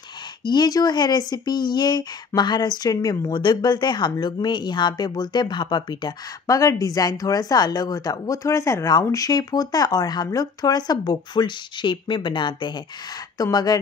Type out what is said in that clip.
ये जो है रेसिपी, ये महाराष्ट्र में मोदक बोलते हैं, हम लोग में यहाँ पे बोलते हैं भापा पीठा, मगर डिज़ाइन थोड़ा सा अलग होता है। वो थोड़ा सा राउंड शेप होता है और हम लोग थोड़ा सा बुकफुल शेप में बनाते हैं। तो मगर।